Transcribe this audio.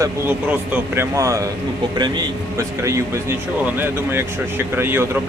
Це було просто пряма, ну, по прямій, без країв, без нічого. Ну, я думаю, якщо ще краї одробляти,